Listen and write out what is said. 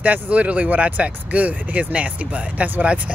That's literally what I text. Good, his nasty butt. That's what I text.